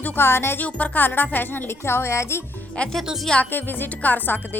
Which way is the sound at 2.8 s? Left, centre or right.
Left.